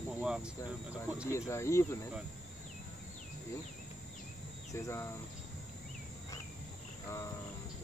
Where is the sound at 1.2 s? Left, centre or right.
Centre.